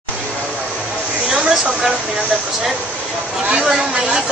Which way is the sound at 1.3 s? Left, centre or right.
Centre.